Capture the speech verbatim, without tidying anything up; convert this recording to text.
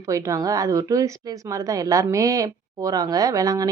போயிட்டு வாங்க. அது ஒரு டூரிஸ்ட் பிளேஸ் மாதிரி தான் எல்லாருமே போகிறாங்க வேளாங்கண்ணி.